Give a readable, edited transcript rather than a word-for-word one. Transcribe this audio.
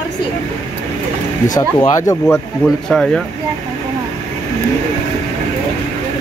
Di satu aja buat kulit saya. Iya, sama.